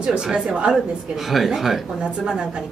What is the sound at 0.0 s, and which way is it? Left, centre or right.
Speech, centre.